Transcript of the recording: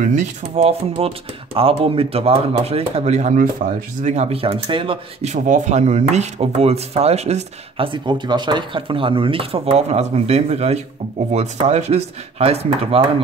Nicht verworfen wird, aber mit der wahren Wahrscheinlichkeit, weil die H0 falsch ist. Deswegen habe ich ja einen Fehler. Ich verworf H0 nicht, obwohl es falsch ist. Heißt, ich brauche die Wahrscheinlichkeit von H0 nicht verworfen, also von dem Bereich, obwohl es falsch ist. Heißt, mit der wahren